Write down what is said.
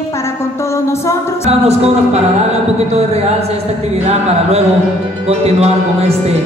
Para con todos nosotros. Unos coros para darle un poquito de realce a esta actividad para luego continuar con este.